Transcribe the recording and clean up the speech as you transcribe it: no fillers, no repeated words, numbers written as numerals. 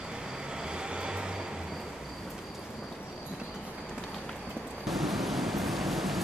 (no speech)